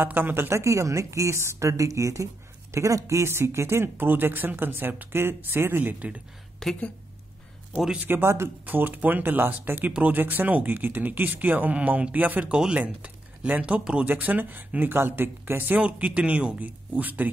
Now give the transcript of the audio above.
का मतलब था कि हमने केस स्टडी किए थे, ठीक है ना, केस सीखे थे प्रोजेक्शन कंसेप्ट के से रिलेटेड, ठीक है। और इसके बाद fourth point last है कि प्रोजेक्शन होगी कितनी, किसकी अमाउंट या फिर कहो length, length of projection निकालते कैसे और कितनी होगी उस तरीके।